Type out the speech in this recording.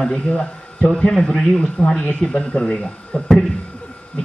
देखेगा, चौथे में गुरुजी उस तुम्हारी एसी बंद कर देगा, तो फिर।